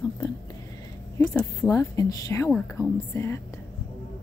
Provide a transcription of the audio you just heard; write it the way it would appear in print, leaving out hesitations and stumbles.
Something. Here's a fluff and shower comb set.